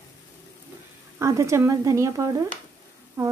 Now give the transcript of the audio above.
आधा चम्मच धनिया पाउडर।